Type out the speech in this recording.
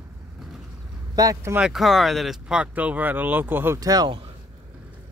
Back to my car that is parked over at a local hotel.